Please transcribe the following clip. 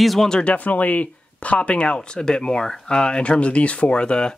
These ones are definitely popping out a bit more in terms of these four, the